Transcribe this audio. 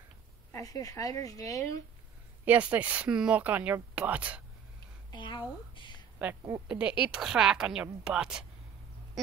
That's your spiders do? Yes, they smoke on your butt. Ouch. They eat crack on your butt.